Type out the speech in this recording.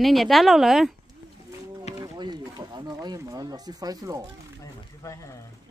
Nws niam dab laug lawm.